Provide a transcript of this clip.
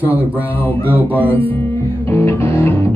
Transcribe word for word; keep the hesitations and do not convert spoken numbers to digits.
Charlie Brown, Bill Barth.